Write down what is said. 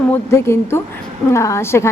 মধ্যে কিন্তু সেখানে।